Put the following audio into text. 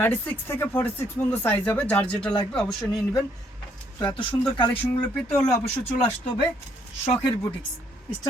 36 থেকে 46 পর্যন্ত সাইজ হবে। যার যেটা লাগবে অবশ্যই নিয়ে নেবেন। তো এত সুন্দর কালেকশনগুলো পেতে হলে অবশ্যই চলে আসতে হবে শখের বুটিক্স।